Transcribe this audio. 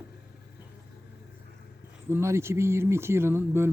Bunlar 2022 yılının bölme.